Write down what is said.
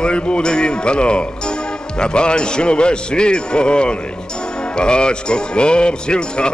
Буде він, панок, на панщину весь світ погонить. Багацько хлопців та.